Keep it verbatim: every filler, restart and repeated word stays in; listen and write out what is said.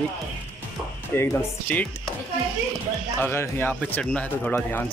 एकदम स्ट्रेट। अगर यहाँ पे चढ़ना है तो थोड़ा ध्यान।